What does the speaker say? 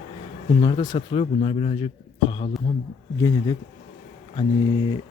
Bunlar da satılıyor. Bunlar birazcık pahalı ama gene de hani.